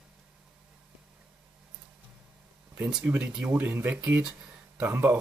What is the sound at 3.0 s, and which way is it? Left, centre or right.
Speech, right.